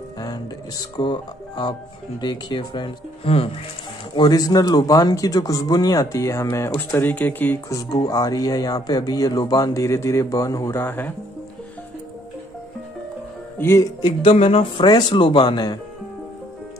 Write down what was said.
And इसको आप देखिए फ्रेंड्स, ओरिजिनल लोबान की जो खुशबू नहीं आती है हमें, उस तरीके की खुशबू आ रही है यहाँ पे। अभी ये लोबान धीरे धीरे बर्न हो रहा है। ये एकदम है ना फ्रेश लोबान है।